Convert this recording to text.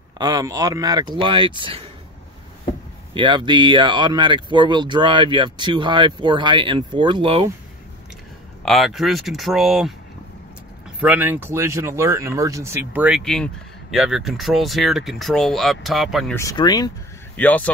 Automatic lights. You have the automatic four-wheel drive. You have 2 high, 4 high, and 4 low. Cruise control, front end collision alert, and emergency braking. You have your controls here to control up top on your screen. You also